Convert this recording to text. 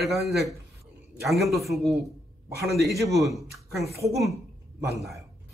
빨간색 양념도 쓰고 하는데 이 집은 그냥 소금 맛 나요.